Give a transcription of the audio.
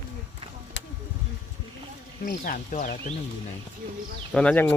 มีสามตัวแล้วตัวหนึ่งอยู่ไหน ตอนนั้นยัง